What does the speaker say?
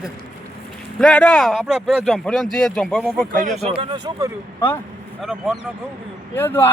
લે હેડો, આપણે પેલા જમફળિયો જઈએ, જમફળ બમફળ ખાઈએ થોડો. શું કર્યું? હા. એનો ફોન ન કેવું કર્યું? એ.